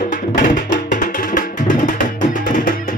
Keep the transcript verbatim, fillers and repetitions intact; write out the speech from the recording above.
(no speech)